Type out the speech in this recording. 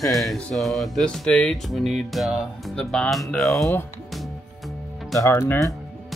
Okay, so at this stage we need the Bondo, the hardener.